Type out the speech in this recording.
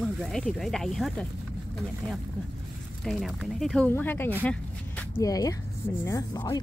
Rễ thì rễ đầy hết rồi cả nhà thấy không? Cây nào cây nấy thấy thương quá ha cả nhà ha. Về á mình bỏ vô.